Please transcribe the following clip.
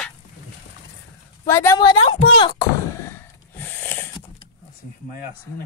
Vai demorar um pouco. Assim, mas é assim, né?